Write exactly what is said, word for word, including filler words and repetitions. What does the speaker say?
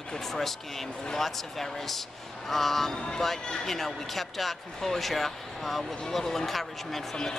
Good first game, lots of errors, um, but you know, we kept our composure uh, with a little encouragement from the